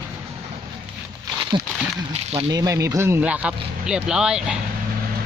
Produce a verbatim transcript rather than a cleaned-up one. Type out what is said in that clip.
วันนี้ไม่มีพึ่งแล้วครับ เรียบร้อย